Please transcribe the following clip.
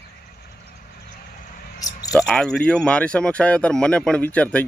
તો આ વિડીયો મારી સમક્ષ આવ્યો ત્યારે મને પણ વિચાર થઈ.